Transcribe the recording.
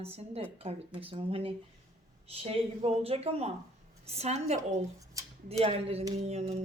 Seni de kaybetmek istemiyorum. Hani şey gibi olacak ama sen de ol diğerlerinin yanında.